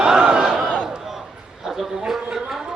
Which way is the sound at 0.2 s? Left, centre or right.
Right.